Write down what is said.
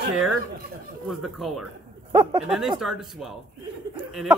Chair was the color. And then they started to swell. And it